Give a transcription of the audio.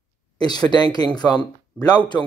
Is verdenking van blauwtong.